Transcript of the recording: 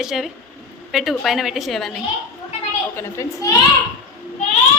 అవి పెట్టు, పైన పెట్టేసే అవన్నీ. ఓకేనా ఫ్రెండ్స్?